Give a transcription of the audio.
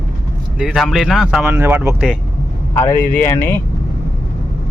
दीदी थांबली ना, सामान वाट बघते. अरे दीदी आणि.